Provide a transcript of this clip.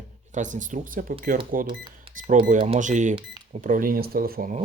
Якась інструкція по QR-коду. Спробую, а може, і управління з телефону.